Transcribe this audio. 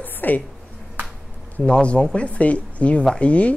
Conhecer. Nós vamos conhecer. E